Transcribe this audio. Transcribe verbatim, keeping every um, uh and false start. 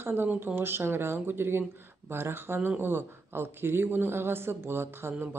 Хандығының тұңғыш шаңырағын көтерген Барақ ханның ұлы, ал Керей оның ағасы Болат ханның.